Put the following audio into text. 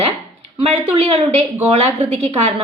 മഴത്തുള്ളികളുടെ ഗോളാകൃതിക്ക് കാരണം.